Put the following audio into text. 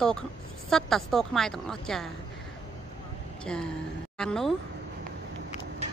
សុទ្ធតែ store ខ្មែរទាំងអស់ចាចាខាងនោះ។